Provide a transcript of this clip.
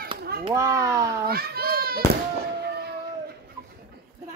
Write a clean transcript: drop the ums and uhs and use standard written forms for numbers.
Wow.